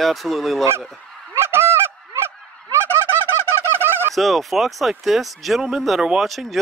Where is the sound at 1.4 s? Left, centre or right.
Right.